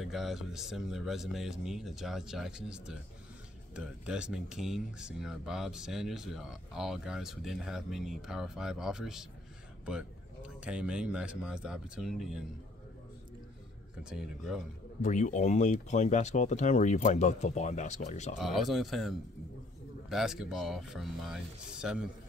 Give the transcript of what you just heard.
Guys with a similar resume as me, the Josh Jacksons, the Desmond Kings, you know, Bob Sanders, all guys who didn't have many Power 5 offers, but came in, maximized the opportunity, and continued to grow. Were you only playing basketball at the time, or were you playing both football and basketball your sophomore year? I was only playing basketball from my seventh